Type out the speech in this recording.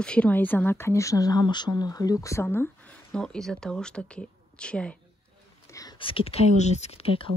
Фирмаи зана, конечно же, ҳамашон люксана, но из-за того, что ки чиай скидкаи, уже скидкаи.